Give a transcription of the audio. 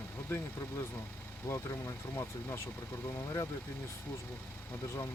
Годині приблизно була отримана інформація від нашого прикордонного наряду, який ніс службу на державному.